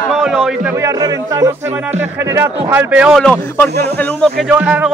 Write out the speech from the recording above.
Colo y te voy a reventar, no se van a regenerar tus alveolos, porque el humo que yo hago.